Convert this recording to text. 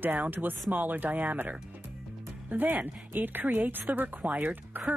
Down to a smaller diameter. Then it creates the required curve.